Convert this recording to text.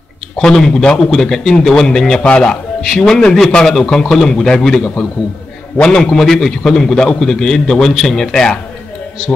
Column guda uku daga inda wannan ya fara. Shi wannan zai fara ɗaukan column guda biyu daga farko, wannan kuma zai ɗauki column guda uku daga yadda wancan ya tsaya. So.